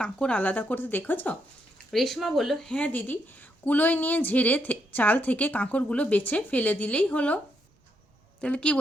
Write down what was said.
কাঁকর আলাদা করতে দেখেছ? রেশমা বলল, হ্যাঁ দিদি, কুলোয় নিয়ে ঝেড়ে চাল থেকে কাঁকরগুলো বেছে ফেলে দিলেই হলো। তাহলে কি?